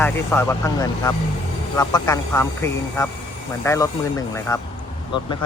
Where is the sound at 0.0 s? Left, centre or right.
Centre.